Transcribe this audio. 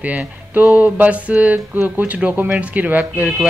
हैं। तो बस कुछ डॉक्यूमेंट्स की।